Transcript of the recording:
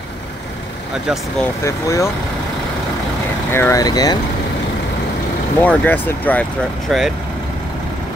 Adjustable fifth wheel. Air ride again. More aggressive drive tread.